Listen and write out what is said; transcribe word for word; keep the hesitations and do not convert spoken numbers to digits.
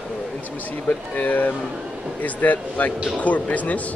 Or intimacy, but um, is that like the core business?